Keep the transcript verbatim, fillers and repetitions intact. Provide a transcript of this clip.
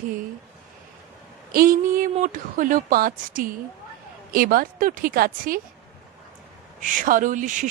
এই নিয়ে মোট হলো পাঁচটি, এবার তো ঠিক আছে। সরল।